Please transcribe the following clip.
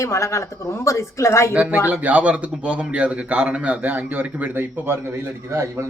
மழை காலத்துக்கு ரொம்ப ரிஸ்க்ல தான் இருப்போம். இன்னைக்கெல்லாம் வியாபாரத்துக்கும் போக முடியாததுக்கு காரணமே அதான். அங்க வரைக்கும் போயிட்டு இப்ப பாருங்க வெயில் அடிக்குதா, இவ்வளவு.